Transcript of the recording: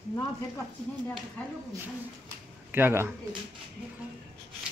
ना, फिर कच्ची नहीं लिया तो खा लो। क्या का? देखो।